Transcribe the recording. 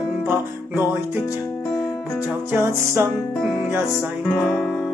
怕爱的人没有一生一世爱。